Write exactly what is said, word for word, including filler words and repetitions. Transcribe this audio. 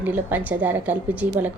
పిండిలో పంచదార కలిపి జీమలకు.